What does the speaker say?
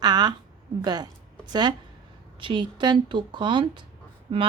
A, B, C, czyli ten tu kąt ma